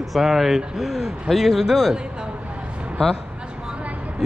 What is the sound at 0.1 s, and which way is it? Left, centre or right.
Speech, centre.